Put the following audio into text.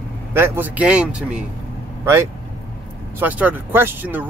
That was a game to me, right? So I started to question the